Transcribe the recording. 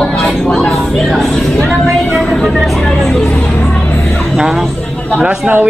Ah, last na uwi.